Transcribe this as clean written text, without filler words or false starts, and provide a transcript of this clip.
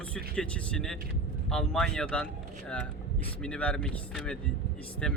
Bu süt keçisini Almanya'dan ismini vermek istemedi.